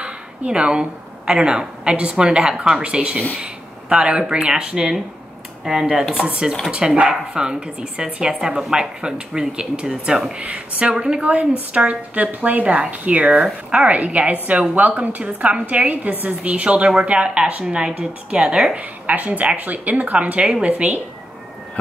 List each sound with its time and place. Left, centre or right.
0.0 s speech: right
6.2 s a woman's voice: centre
18.8 s a woman's voice: right